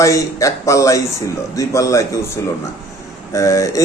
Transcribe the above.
এক পাল্লাই ছিল, দুই পাল্লায় কেউ ছিল না।